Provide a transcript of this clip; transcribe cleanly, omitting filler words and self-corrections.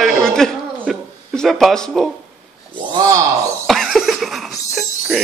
Is that possible? Wow. Great.